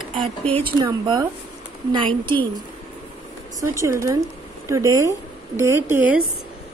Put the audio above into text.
At page number 19. So children, today date is